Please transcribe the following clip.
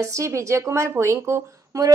Shri Bijay Kumar ଭୋଇଙ୍କୁ।